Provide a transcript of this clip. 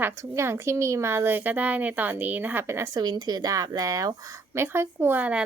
ทุกอย่างที่มีมาเลยก็ได้ในตอนนี้นะคะ เป็นอัศวินถือดาบแล้ว ไม่ค่อยกลัวอะไร